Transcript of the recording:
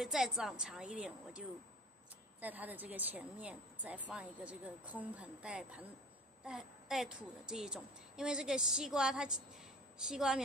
再长长一点，我就在它的这个前面再放一个这个空盆带土的这一种，因为这个西瓜它西瓜苗。